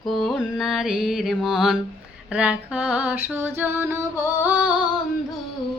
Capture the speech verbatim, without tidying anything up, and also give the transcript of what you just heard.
কোন নারীর মন রাখ সুজন বন্ধু।